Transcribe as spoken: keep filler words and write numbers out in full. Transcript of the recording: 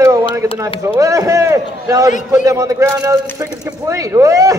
I want to get the knife as well. Now I'll just put them on the ground. Now the trick is complete.